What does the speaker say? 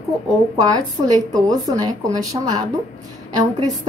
Ou quartzo leitoso, né, como é chamado. É um cristal.